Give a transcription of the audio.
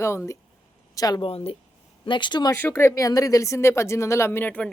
ఉంది, చాలా బాగుంది. నెక్స్ట్ మష్రూ క్రేప్ మీ అందరికీ తెలిసిందే, 1800 అమ్మినటువంటి.